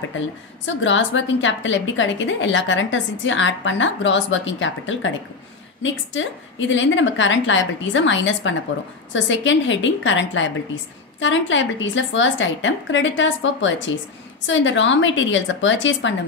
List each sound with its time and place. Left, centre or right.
0.7 s a woman's voice: left